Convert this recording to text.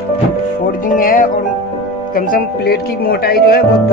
Forging में है और कम से कम प्लेट की मोटाई जो है वो।